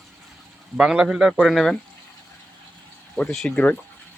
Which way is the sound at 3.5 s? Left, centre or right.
Left.